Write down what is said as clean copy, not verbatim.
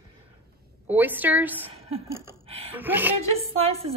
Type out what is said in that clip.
Oysters? Look, they're just slices.